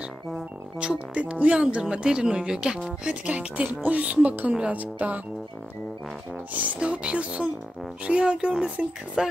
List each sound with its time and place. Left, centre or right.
0.3 s speech: right
6.8 s speech: right